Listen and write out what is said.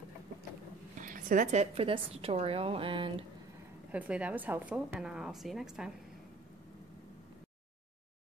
So that's it for this tutorial, and hopefully that was helpful, and I'll see you next time.